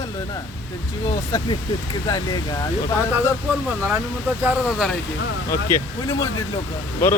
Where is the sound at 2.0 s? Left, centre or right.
Centre.